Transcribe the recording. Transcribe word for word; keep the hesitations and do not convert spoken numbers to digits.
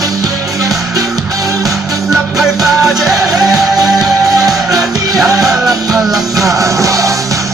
나팔 바지 나팔 나팔 나팔.